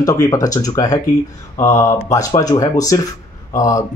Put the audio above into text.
जनता को ये पता चल चुका है कि भाजपा जो है वो सिर्फ